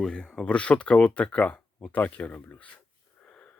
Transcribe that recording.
Обрешетка от така. Отак я роблю все.